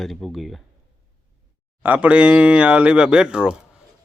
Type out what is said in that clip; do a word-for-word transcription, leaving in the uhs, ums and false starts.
પૂગી. આપણે આ લેવા બેટરો.